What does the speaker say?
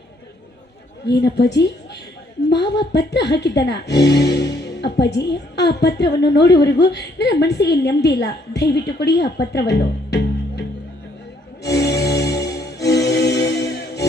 ಏನಪ್ಪಾಜಿ, ಮಾವ ಪತ್ರ ಹಾಕಿದ್ದನ? ಅಪ್ಪಾಜಿ, ಆ ಪತ್ರವನ್ನು ನೋಡುವವರೆಗೂ ನನ್ನ ಮನಸ್ಸಿಗೆ ನೆಮ್ಮದಿ ಇಲ್ಲ. ದಯವಿಟ್ಟು ಕೊಡಿ ಆ ಪತ್ರವನ್ನು.